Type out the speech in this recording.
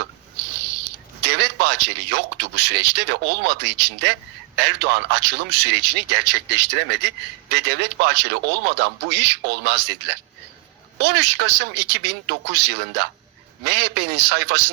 Devlet Bahçeli yoktu bu süreçte ve olmadığı için de Erdoğan açılım sürecini gerçekleştiremedi ve Devlet Bahçeli olmadan bu iş olmaz dediler. 13 Kasım 2009 yılında MHP'nin sayfasında